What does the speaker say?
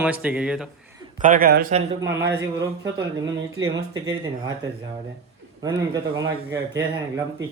મસ્તી કરી તો ખરેખર હર્ષાની ટૂંકમાં મારા જેવો રોગ થયો હતો ને એટલે મને એટલી મસ્તી કરી હતી ને વાત જ જવા દે. મને એમ કહેતો કે અમારે ઘેર છે ને લંપી.